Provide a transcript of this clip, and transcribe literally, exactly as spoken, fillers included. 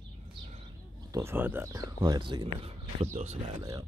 قطوفها دانية. الله يرزقنا الفردوس الأعلى يا رب.